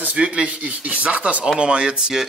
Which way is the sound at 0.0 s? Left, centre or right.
Right.